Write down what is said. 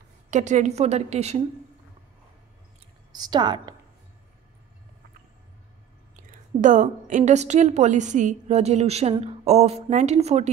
Get ready for the dictation. Start. The Industrial Policy Resolution of 1940.